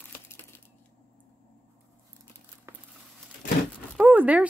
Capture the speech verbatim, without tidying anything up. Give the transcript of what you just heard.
Oh, they're